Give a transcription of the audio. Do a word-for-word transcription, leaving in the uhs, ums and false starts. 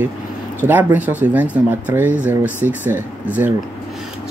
So that brings us to event number three zero six zero.